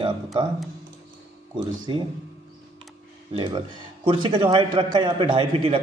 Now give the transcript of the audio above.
आपका कुर्सी लेवल। कुर्सी का जो हाइट रखा है यहाँ पे 2.5 फीट ही रखा।